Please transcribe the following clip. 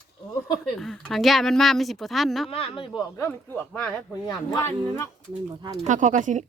โอ้ย หางยามันมามันสิบ่ทันเนาะ มามันบอกก็มันจวกมาให้พยายาม ว่านเนาะ มันบ่ทัน ถ้าเขาก็สิ